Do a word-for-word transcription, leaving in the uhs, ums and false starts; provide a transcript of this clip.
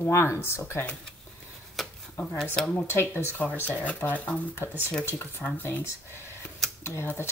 Wands, okay. Okay, so I'm gonna take those cards there, but I'm gonna put this here to confirm things. Yeah, the